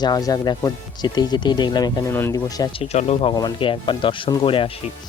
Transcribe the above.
যাওয়া যাক। দেখো যেতেই যেতেই দেখলাম এখানে নন্দী বসে আছে, চলো ভগবানকে একবার দর্শন করে আসি।